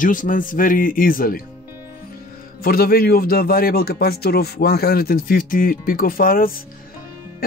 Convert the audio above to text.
Adjustments very easily. For the value of the variable capacitor of 150 picofarads.